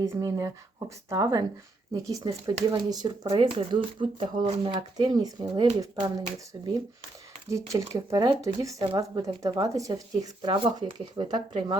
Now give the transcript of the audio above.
Зміни обставин, якісь несподівані сюрпризи. Будьте, головне, активні, сміливі, впевнені в собі. Йдіть тільки вперед, тоді все вас буде вдаватися в тих справах, в яких ви так приймали.